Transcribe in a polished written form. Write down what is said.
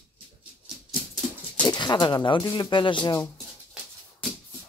Ik ga de Renault dealer bellen zo.